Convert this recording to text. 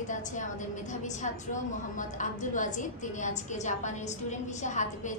আছে আমাদের মেধাবী ছাত্র মোহাম্মদ আব্দুল ওয়াজিদ। তিনি আজকে জাপানের স্টুডেন্ট ভিসা হাতে পেয়ে।